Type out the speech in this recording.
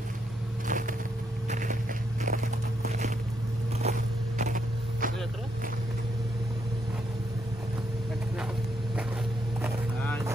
¿Estoy atrás? Ah.